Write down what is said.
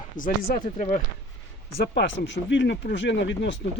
Зарізати треба запасом, щоб вільно пружина відносно.